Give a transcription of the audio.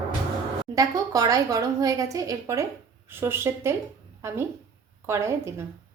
দেখো কড়াই গরম হয়ে গেছে, এরপরে সর্ষের তেল আমি কড়াইয়ে দিলাম।